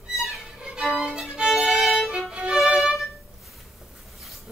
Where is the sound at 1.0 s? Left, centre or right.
Centre.